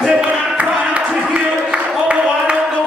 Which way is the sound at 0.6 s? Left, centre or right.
Right.